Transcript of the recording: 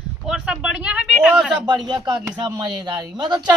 और सब बढ़िया है बेटा? और सब बढ़िया काकी, सब मजेदारी। मैं तो चल।